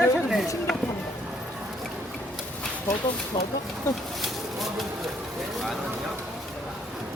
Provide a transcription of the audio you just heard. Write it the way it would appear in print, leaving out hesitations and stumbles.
무침도 판다. 더덕, 더덕. 10,000원이요?